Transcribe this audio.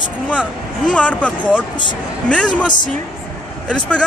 Com um habeas corpus, mesmo assim, eles pegaram.